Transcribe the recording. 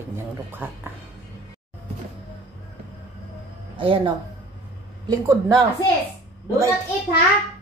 Kanyang lukha. Ayan o. Lingkod na. Asis, do not eat, ha?